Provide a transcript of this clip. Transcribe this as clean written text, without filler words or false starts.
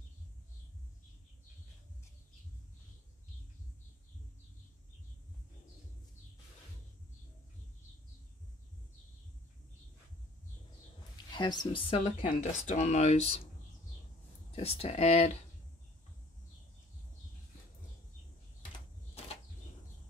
Have some silicone just on those, just to add.